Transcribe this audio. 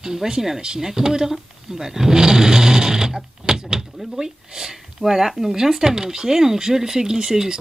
Donc voici ma machine à coudre. Voilà. Hop, désolée pour le bruit. Voilà, donc j'installe mon pied, donc je le fais glisser juste.